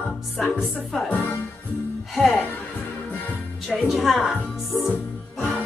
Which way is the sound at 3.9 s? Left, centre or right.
Centre.